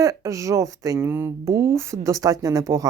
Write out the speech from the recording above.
Жовтень був достатньо непоганий.